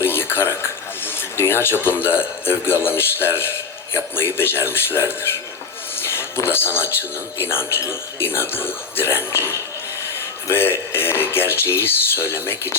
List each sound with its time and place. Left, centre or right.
0.0 s a man's voice: left
6.0 s a sound: left
7.3 s a man's voice: left